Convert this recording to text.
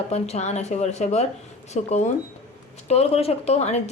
आपण छान असे वर्षभर सुकवून स्टोअर करू शकतो आणि.